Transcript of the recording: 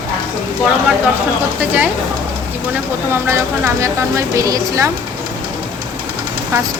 বড় মার দর্শন করতে যাই। জীবনে প্রথম আমরা যখন আমি আর তন্ময় বেরিয়েছিলাম ফার্স্ট।